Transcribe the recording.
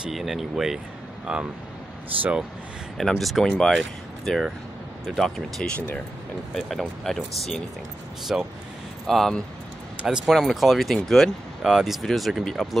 In any way. And I'm just going by their documentation there, and I don't see anything. So at this point, I'm going to call everything good. These videos are going to be uploaded.